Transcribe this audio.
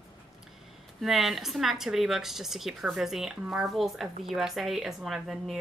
And then some activity books just to keep her busy. Marbles of the USA is one of the new